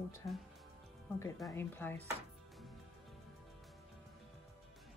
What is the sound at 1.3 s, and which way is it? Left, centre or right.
Speech, centre.